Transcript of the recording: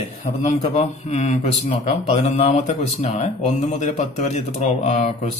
അപ്പൊ നമുക്കപ്പോ ക്വസ്റ്റ്യൻ നോക്കാം. 11-ാമത്തെ ക്വസ്റ്റ്യൻ ആണ്. 1 മുതൽ 10 വരെ ചെയ്ത.